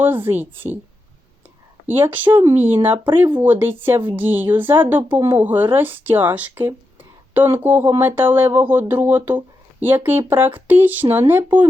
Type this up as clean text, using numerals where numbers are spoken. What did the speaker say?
Позицій. Якщо міна приводиться в дію за допомогою розтяжки тонкого металевого дроту, який практично не